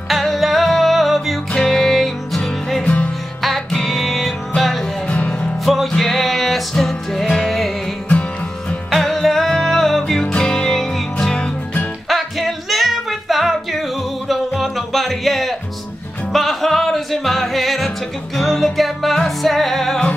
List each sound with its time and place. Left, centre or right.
0.1 s music: centre
1.5 s music: centre
2.8 s music: left
3.4 s music: centre
5.0 s music: left
5.6 s music: centre
8.1 s music: left
8.9 s music: centre
12.1 s music: centre